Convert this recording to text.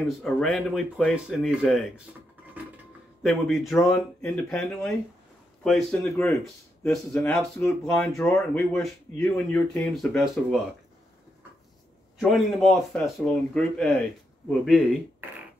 Are randomly placed in these eggs. They will be drawn independently, placed in the groups. This is an absolute blind draw, and we wish you and your teams the best of luck. Joining the Moth Festival in Group A will be